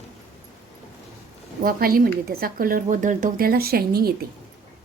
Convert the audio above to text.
वाफ आली म्हणजे त्याचा कलर बदलतो, त्याला शायनिंग येते.